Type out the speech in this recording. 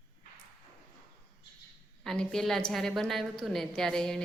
આની પહેલાં જ્યારે બનાવ્યું હતું ને ત્યારે એણે.